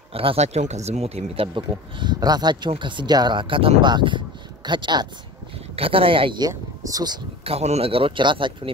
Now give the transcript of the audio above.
ራሳቸውን ከዝሙት የሚጠብቁ፣ ራሳቸውን ከስጃራ፣ ከተንባክ፣ ከጫት፣ ከተለያየ ሱስ ከሆኑ ነገሮች ራሳቸውን።